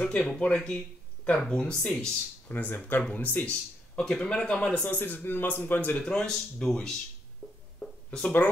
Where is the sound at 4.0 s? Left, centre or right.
Centre.